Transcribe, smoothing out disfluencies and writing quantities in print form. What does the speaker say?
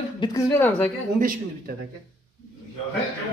Bitkazib beramiz aka. 15 kunda bitadi aka.